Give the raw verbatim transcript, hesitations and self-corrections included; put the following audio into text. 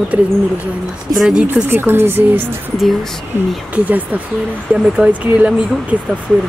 Tres muros además. Rayitos, que comience esto. Dios mío, que ya está afuera. Ya me acaba de escribir el amigo que está afuera.